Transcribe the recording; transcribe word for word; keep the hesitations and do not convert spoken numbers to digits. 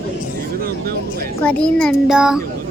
കൊരയുന്നുണ്ടോ?